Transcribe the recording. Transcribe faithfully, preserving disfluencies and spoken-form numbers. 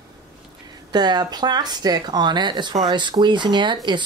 The plastic on it, as far as squeezing it, is